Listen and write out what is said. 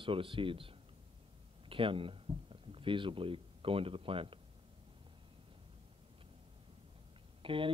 Minnesota seeds can, I think, feasibly go into the plant. Okay, any